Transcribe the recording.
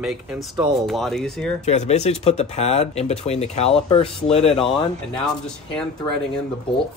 Make install a lot easier. So guys, I basically just put the pad in between the caliper, slid it on, and now I'm just hand threading in the bolt.